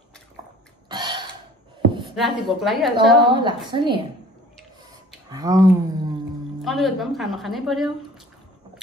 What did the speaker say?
राति भोक लागिहाल्छ। लाग्छ नि। अलिकति भए पनि खाना खानै पर्यो।